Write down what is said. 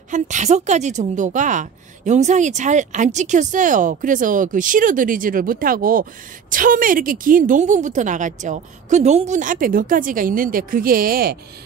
한 5가지 정도가 영상이 잘 안 찍혔어요. 그래서 그 실어드리지를 못하고 처음에 이렇게 긴 농분부터 나갔죠. 그 농분 앞에 몇 가지가 있는데 그게